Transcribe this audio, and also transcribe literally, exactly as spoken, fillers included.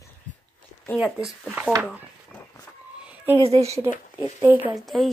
And you got this, the portal. And guys, they should, they guys, they.